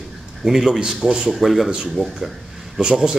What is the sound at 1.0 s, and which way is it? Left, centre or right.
Speech, right.